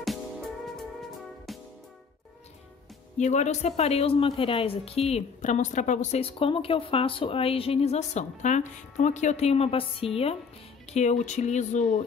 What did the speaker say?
E agora eu separei os materiais aqui para mostrar para vocês como que eu faço a higienização, tá? Então aqui eu tenho uma bacia que eu utilizo.